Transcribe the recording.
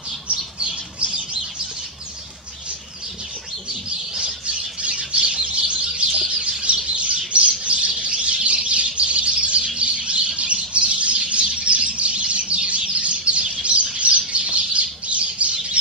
(no speech)